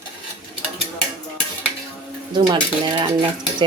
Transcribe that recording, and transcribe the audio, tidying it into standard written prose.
জুমার দিনে রান্না।